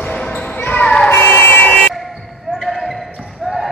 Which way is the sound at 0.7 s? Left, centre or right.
Left.